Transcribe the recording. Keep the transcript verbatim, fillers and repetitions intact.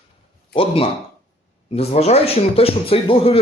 Однак, незважаючи на те, що цей договір